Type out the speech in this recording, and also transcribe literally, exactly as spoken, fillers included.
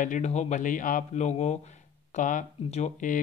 Valid हो, भले ही आप लोगों का जो एक।